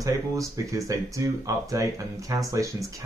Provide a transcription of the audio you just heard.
Tables because they do update and cancellations can.